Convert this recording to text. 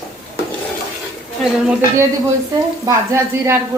এর মধ্যে দিয়ে দিব হচ্ছে ভাজা জিরার।